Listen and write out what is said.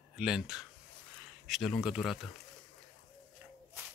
Lent și de lungă durată.